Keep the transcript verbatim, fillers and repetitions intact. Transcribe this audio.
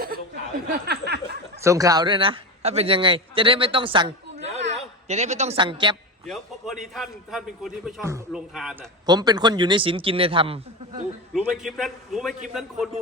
ส่งข่าวด้วยนะ ถ้าเป็นยังไง จะได้ไม่ต้องสั่ง เดี๋ยวเดี๋ยว จะได้ไม่ต้องสั่งแก๊ป เดี๋ยวพอพอดีท่านท่านเป็นคนที่ไม่ชอบลงทานอ่ะ ผมเป็นคนอยู่ในศีลกินในธรรม รู้รู้ไหมคลิปนั้น รู้ไหมคลิปนั้นคนดู